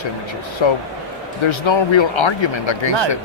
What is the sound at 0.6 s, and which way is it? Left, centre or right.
A man's voice, left.